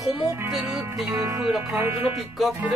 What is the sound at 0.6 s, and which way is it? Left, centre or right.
Music, right.